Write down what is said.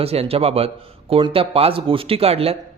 यांच्याबाबत कोणत्या पाच गोष्टी काढल्यात?